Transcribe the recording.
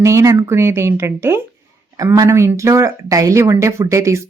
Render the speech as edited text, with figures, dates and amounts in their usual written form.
నేను అనుకునేది ఏంటంటే మనం ఇంట్లో డైలీ వండే ఫుడ్డే.